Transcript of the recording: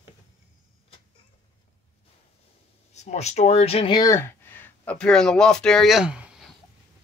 Some more storage in here, up here in the loft area.